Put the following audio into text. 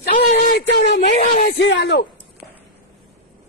ကျောင်းကြောက်တော့မင်းရလည်းရှိရလို့။